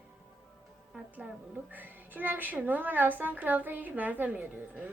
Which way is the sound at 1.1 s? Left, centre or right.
Right.